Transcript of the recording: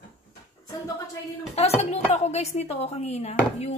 Saan ba ka Chinese? Tapos nagluto ako guys nito oh, kanina. Yung